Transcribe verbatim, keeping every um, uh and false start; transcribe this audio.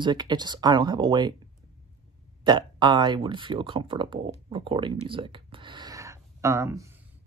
It's just I don't have a way that I would feel comfortable recording music. Um.